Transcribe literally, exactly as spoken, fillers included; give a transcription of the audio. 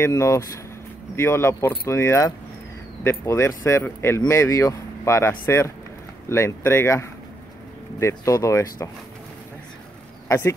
Nos dio la oportunidad de poder ser el medio para hacer la entrega de todo esto. Así.